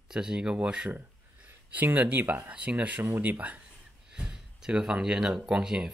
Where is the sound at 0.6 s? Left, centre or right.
Right.